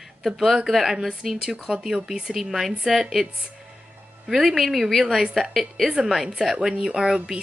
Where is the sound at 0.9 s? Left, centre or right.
Centre.